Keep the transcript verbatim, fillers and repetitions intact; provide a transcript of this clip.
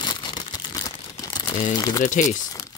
And give it a taste.